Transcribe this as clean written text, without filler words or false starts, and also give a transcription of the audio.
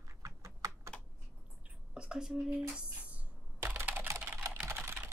お疲れ様です。